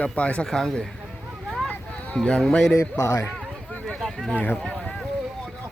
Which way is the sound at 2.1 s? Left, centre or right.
Centre.